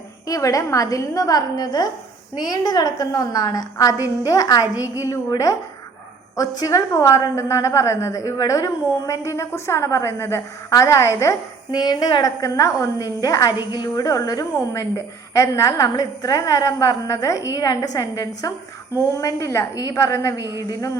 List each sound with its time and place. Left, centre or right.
0.3 s a woman's voice: left
6.3 s a woman's voice: left
11.7 s a woman's voice: left
13.7 s a woman's voice: left